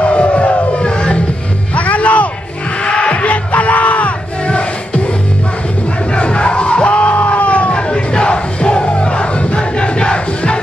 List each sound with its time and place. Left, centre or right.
0.0 s crowd: left
1.8 s music: left
2.8 s music: left
3.5 s crowd: left
4.5 s music: left
6.1 s crowd: left
7.7 s music: left
8.8 s crowd: left